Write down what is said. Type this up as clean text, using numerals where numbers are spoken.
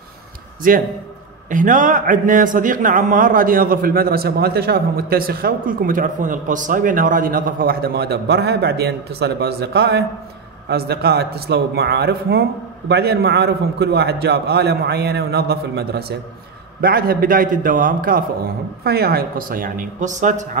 زين، هنا عندنا صديقنا عمار راد ينظف المدرسة مالته، شافها متسخة، وكلكم تعرفون القصة بأنه راد ينظفها واحدة ما دبرها، بعدين اتصل بأصدقائه، أصدقائه اتصلوا بمعارفهم، وبعدين معارفهم كل واحد جاب آلة معينة ونظف المدرسة. بعدها ببداية الدوام كافئوهم. فهي هاي القصة، يعني قصة.